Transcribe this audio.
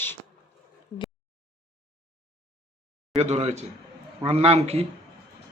ধরা হয়েছে। ওনার নাম কি?